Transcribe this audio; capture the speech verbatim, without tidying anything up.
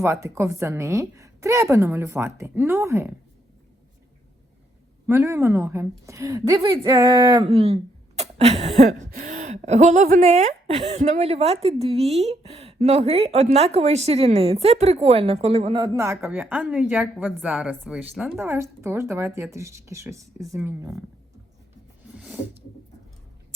Ковзани, треба намалювати ноги. Малюємо ноги. Дивіться, е, м, головне намалювати дві ноги однакової ширини. Це прикольно, коли вони однакові, а не як от зараз вийшло. Ну, давай, тож, давайте я трішечки щось зміню.